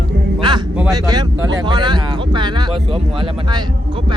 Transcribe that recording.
อ่ะ เพราะว่าตอนแรกไม่ได้ทา ครบแปดแล้ว พอสวมหัวแล้วมัน ไอ้ครบ